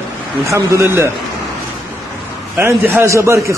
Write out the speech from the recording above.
والحمد لله. عندي حاجة برك.